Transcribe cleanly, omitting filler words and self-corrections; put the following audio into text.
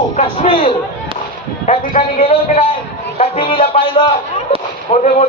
काश्मीर या ठिकाणी गेले होते काय? का टीव्हीला पाहिलं? मोठे मोठे.